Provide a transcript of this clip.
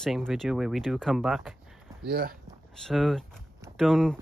Same video where we do come back. Yeah. So don't